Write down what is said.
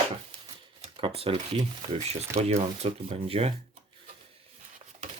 Kapselki. Tu już się spodziewam, co tu będzie.